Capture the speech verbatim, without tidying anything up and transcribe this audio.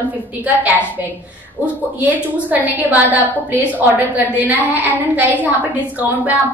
Fifty का cashback. उसको ये चूज करने के बाद आपको प्लेस ऑर्डर कर देना है। And then guys यहाँ पे डिस्काउंट में आपको।